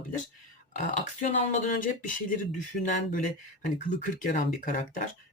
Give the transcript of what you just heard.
Aksiyon almadan önce hep bir şeyleri düşünen, böyle hani kılı kırk yaran bir karakter.